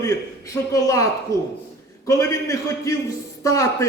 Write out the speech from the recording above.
шоколадку, коли він не хотів встати.